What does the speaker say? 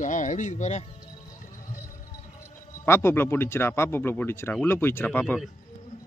எப்படி இது பாரு. பாப்பப்பில் போட்டுச்சுடா, பாப்பப்பில் போட்டுச்சுடா, உள்ளே போயிடுச்சுடா பாப்பா.